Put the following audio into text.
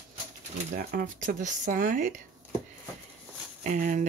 Move that off to the side. And